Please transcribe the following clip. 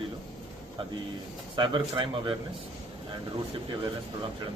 అది cyber crime awareness and road safety awareness program చేయడం.